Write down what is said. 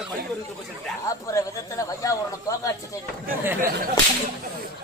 சாப்பிடுற விதத்துல வையா உடனே தோக்காச்சு தெரியும்.